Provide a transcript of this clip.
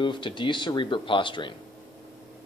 Move to decerebrate posturing.